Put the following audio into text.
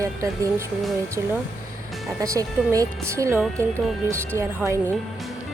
একটা দিন শুরু হয়েছিল। আকাশে একটু মেঘ ছিল, কিন্তু বৃষ্টি আর হয়নি।